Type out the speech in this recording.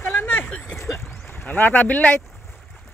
Kalan na. Ano ata bilait?